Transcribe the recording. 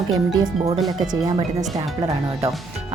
MDF ബോർഡിലൊക്കെ ചെയ്യാൻ പറ്റുന്ന സ്റ്റാപ്ലറാണ് കേട്ടോ.